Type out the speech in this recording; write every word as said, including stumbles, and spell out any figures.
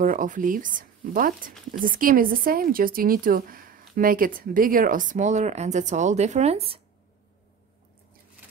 Of leaves, but the scheme is the same, just you need to make it bigger or smaller, and that's all difference.